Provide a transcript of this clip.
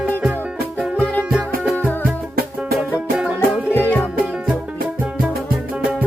আমি জপি তোমার নাম। পলকে পলকে আমি জপি তোমার নাম।